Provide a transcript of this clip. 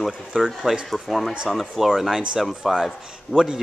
With a third place performance on the floor, a 9.75. What did